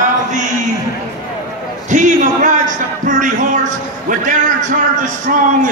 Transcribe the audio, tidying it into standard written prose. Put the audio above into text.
The team of rides the pretty horse with Darren Charges Strong.